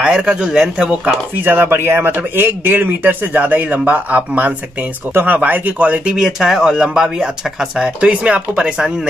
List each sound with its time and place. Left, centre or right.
0.0 s speech: centre
1.4 s speech: right
6.1 s speech: centre
7.8 s speech: right